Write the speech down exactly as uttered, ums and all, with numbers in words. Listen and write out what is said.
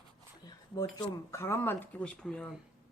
뭐 좀 강한 맛 느끼고 싶으면.